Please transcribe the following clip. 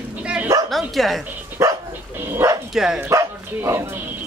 नाम क्या है? क्या है?